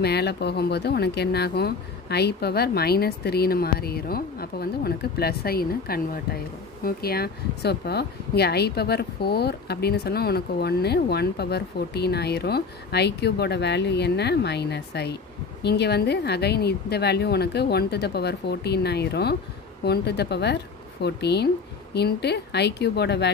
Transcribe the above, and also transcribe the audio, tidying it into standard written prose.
மேலே போகும்போது உனக்கு என்னாகும்? ஐ பவர் மைனஸ் த்ரீன்னு மாறிடும். அப்போ வந்து உனக்கு ப்ளஸ் ஐன்னு கன்வெர்ட் ஆயிரும். ஓகேயா? ஸோ அப்போ இங்கே ஐ பவர் ஃபோர் அப்படின்னு சொன்னால் உனக்கு ஒன்று, one power 14 ஆயிரும். ஐ க்யூபோட வேல்யூ என்ன? மைனஸ் ஐ. இங்கே வந்து அகைன் இந்த வேல்யூ உனக்கு 1 to the power 14 ஆயிரும். 1 to the power 14 into I க்யூபோட value.